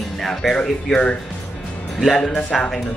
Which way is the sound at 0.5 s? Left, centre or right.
Left.